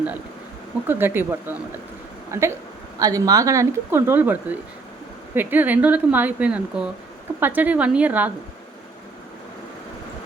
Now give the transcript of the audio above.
ఉండాలి. ముక్క గట్టిగా పడుతుంది అన్నమాట. అంటే అది మాగడానికి కొన్ని రోజులు పడుతుంది. పెట్టిన 2 రోజులకి మాగిపోయింది అనుకో, పచ్చడి 1 ఇయర్ రాదు.